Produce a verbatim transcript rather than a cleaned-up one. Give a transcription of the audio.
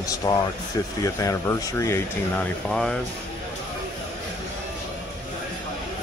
Stock fiftieth anniversary, eighteen ninety-five.